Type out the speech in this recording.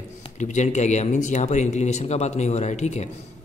Represent किया गया, means यहाँ पर इंक्लिनेशन का बात नहीं हो रहा है, ठीक है।